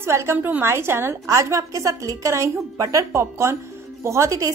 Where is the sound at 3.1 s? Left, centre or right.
Right.